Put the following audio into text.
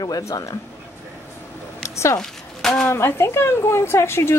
Webs on them. So, I think I'm going to actually do